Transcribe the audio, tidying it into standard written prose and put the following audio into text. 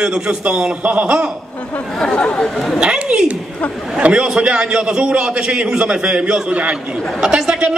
És aztán, ha-ha-ha. Ennyi? Mi az, hogy ennyi? Hát az órát, és én húzom e fel, mi az, hogy ennyi? Hát ez nekem.